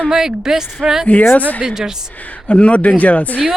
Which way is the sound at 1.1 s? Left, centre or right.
Left.